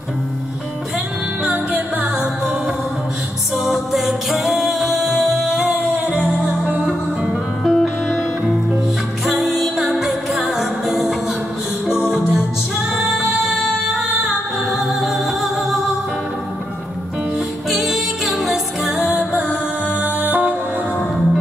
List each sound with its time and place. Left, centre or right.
1.4 s music: centre
3.5 s music: centre
12.0 s music: right
12.9 s music: centre
14.7 s music: centre
17.6 s music: centre; by 20.5 s right